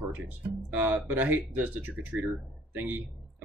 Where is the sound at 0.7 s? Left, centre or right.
Centre.